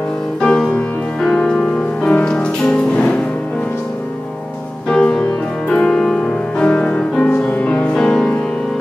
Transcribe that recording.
(no speech)